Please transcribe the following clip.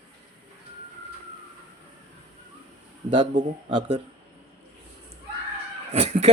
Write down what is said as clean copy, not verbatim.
दात बघू आकर.